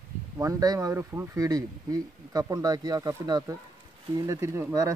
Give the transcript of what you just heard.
One time അവർ full feed ചെയ്യും. ഈ കപ്പുണ്ടാക്കി ആ കപ്പിന്റെ അകത്ത് ഇതിന്റെ തിരിഞ്ഞ് വേറെ.